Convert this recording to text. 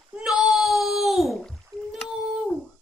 No! No!